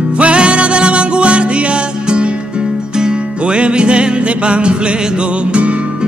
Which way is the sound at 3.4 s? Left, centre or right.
Right.